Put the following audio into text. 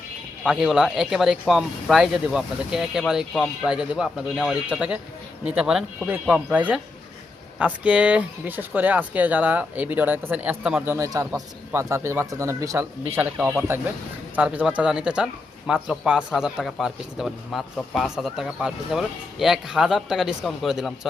পাখিগুলা একেবারে কম প্রাইজে দেবো আপনাদেরকে, একেবারে কম প্রাইজে দেবো। আপনাদের নেওয়ার ইচ্ছা থাকে নিতে পারেন খুবই কম প্রাইজে। আজকে বিশেষ করে আজকে যারা এই ভিডিওটা দেখতেছেন, ইজতেমার জন্য 4-5 পিস বাচ্চার জন্য বিশাল বিশাল একটা অফার থাকবে। 4 পিস বাচ্চা যারা নিতে চান মাত্র 5,000 টাকা পার পিস নিতে পারেন, মাত্র 5,000 টাকা পার পিস নিতে পারবেন। 1,000 টাকা ডিসকাউন্ট করে দিলাম।